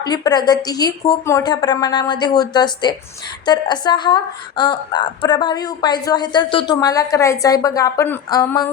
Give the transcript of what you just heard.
आपली प्रगतीही खूप मोठ्या प्रमाणामध्ये होत असते. तर असा हा प्रभावी उपाय जो आहे तर तो तुम्हाला करायचा आहे. बघा, आपण.